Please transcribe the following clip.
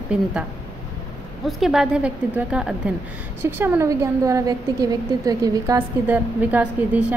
भिन्नता। उसके बाद है व्यक्तित्व का अध्ययन। शिक्षा मनोविज्ञान द्वारा व्यक्ति के व्यक्तित्व के विकास की दर, विकास की दिशा।